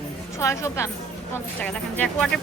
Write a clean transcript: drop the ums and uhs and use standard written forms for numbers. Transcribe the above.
650 টাকা। দেখেন জ্যাকওয়ার্ডের।